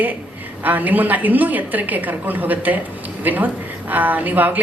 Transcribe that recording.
ನಿಮ್ಮನ್ನ ಇನ್ನೂ ಎತ್ತರಕ್ಕೆ ಕರ್ಕೊಂಡು ಹೋಗುತ್ತೆ ವಿನೋದ್. ನೀವಾಗಲೇ.